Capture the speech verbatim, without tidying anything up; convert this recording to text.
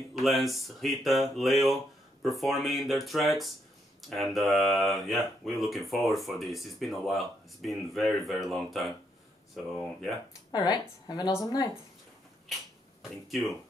Lance, Rita, Leo performing their tracks. And uh, yeah, we're looking forward for this. It's been a while. It's been very, very long time. So yeah. All right, have an awesome night. Thank you.